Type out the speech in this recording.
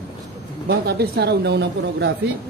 Bang, tapi secara undang-undang pornografi,